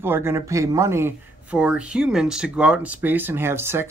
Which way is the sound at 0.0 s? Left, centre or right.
Centre.